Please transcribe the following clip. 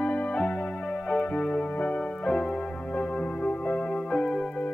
(no speech)